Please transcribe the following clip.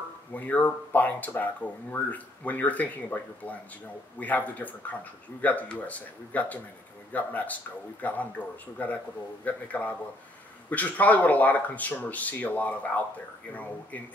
When you're buying tobacco and when you're thinking about your blends, you know, we have the different countries. We've got the USA, we've got Dominican, we've got Mexico, we've got Honduras, we've got Ecuador, we've got Nicaragua, which is probably what a lot of consumers see a lot of out there, you know, in